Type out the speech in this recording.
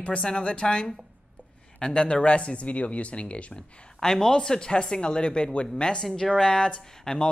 Of the time. And then the rest is video views and engagement. I'm also testing a little bit with Messenger ads. I'm